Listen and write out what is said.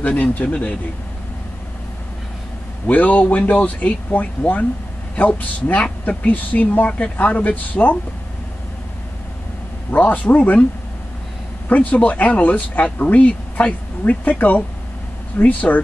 Than intimidating. Will Windows 8.1 help snap the PC market out of its slump? Ross Rubin, principal analyst at Reticle Research,